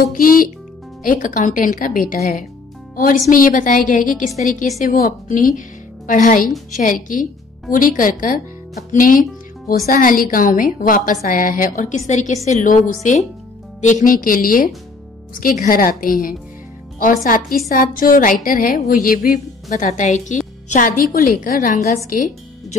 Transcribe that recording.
कि एक अकाउंटेंट का बेटा है। और इसमें ये बताया गया है कि किस तरीके से वो अपनी पढ़ाई शहर की पूरी कर कर अपने होसाहाली गांव में वापस आया है और किस तरीके से लोग उसे देखने के लिए उसके घर आते हैं। और साथ ही साथ जो राइटर है वो ये भी बताता है कि शादी को लेकर रांगास के जो